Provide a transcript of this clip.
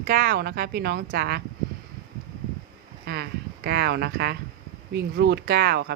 9นะคะ พี่น้องจ๋า9นะคะ วิ่งรูด 9ค่ะ